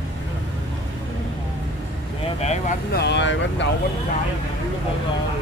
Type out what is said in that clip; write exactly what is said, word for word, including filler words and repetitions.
Bể bánh rồi, bánh đậu, bánh khoai rồi.